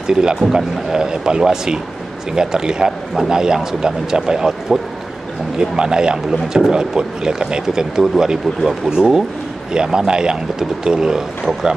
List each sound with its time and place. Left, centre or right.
0.0 s speech: centre